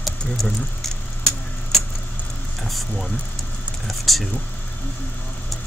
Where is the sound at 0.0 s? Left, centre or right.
Centre.